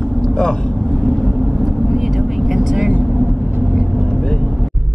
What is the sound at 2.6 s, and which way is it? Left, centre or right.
Vehicle, centre.